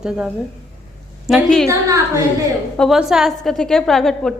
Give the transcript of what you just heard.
যাবে নাকি? ও বলছে আজকে থেকে প্রাইভেট পড়তে।